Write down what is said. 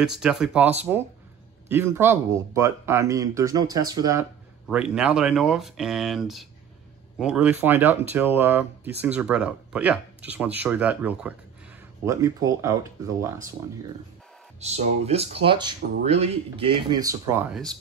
It's definitely possible, even probable, but I mean, there's no test for that right now that I know of, and won't really find out until these things are bred out. But yeah, just wanted to show you that real quick. Let me pull out the last one here. So this clutch really gave me a surprise.